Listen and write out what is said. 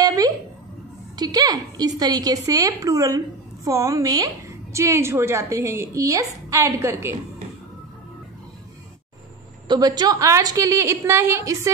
अभी, ठीक है। इस तरीके से प्लूरल फॉर्म में चेंज हो जाते हैं ये ES add करके। तो बच्चों आज के लिए इतना ही। इससे।